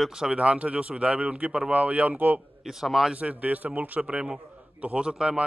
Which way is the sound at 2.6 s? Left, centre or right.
Centre.